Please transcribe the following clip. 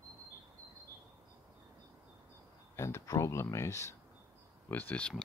And the problem is with this.